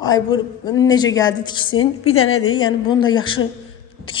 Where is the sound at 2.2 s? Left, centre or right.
Left.